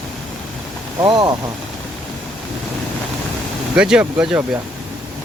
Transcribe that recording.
ઓહો, ગજબ ગજબ યાર.